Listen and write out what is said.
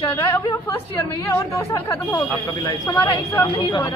चल रहा है। अभी हम फर्स्ट ईयर में ही है और 2 साल खत्म हो गए, हमारा एग्जाम नहीं हो रहा।